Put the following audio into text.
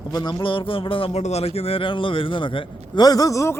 അപ്പം നമ്മൾ ഓർക്കും നമ്മുടെ തലയ്ക്ക് നേരെയാണല്ലോ വരുന്നതൊക്കെ. ഇത് ഇത്.